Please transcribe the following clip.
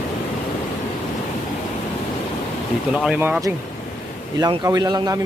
Dito na kami, mga katsing. Ilang kawil na lang namin.